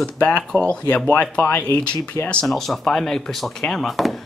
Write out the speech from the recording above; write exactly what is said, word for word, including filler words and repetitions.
With backhaul, you have Wi-Fi, a G P S, and also a five megapixel camera.